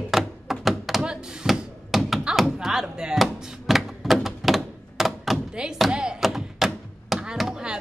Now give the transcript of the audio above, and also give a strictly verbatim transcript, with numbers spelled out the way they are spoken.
But I'm proud of that. They said I don't have.